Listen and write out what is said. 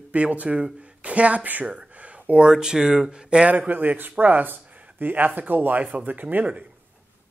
be able to capture or to adequately express the ethical life of the community.